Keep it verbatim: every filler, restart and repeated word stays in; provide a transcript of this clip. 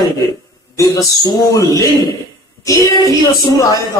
आएंगे। बिरसूलिन, एक ही रसूल आएगा।